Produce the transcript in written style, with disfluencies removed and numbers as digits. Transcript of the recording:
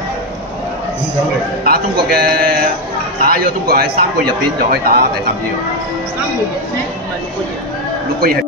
點樣嚟？打中國嘅，打咗中國喺3個月入邊就可以打第三支喎。 3個月咩？唔係6個月。 6個月係。